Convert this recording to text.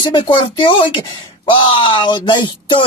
Se me cuarteó y que... ¡Wow! La historia.